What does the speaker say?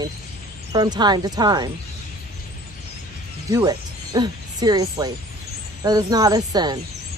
from time to time. Do it. Seriously. That is not a sin.